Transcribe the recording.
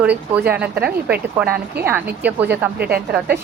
గుడికి పూజ అనంతరం ఇవి పెట్టుకోవడానికి నిత్య పూజ కంప్లీట్ అయిన తర్వాత.